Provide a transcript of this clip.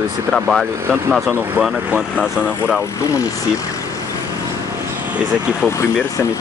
Esse trabalho tanto na zona urbana quanto na zona rural do município. Esse aqui foi o primeiro cemitério.